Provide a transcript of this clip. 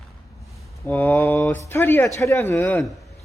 스타리아 차량은